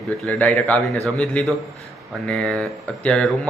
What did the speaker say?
ગયું, એટલે ડાયરેક્ટ આવીને જમી જ લીધો અને અત્યારે રૂમમાં.